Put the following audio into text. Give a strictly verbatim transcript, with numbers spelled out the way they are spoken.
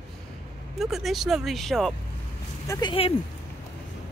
Look at this lovely shop. Look at him.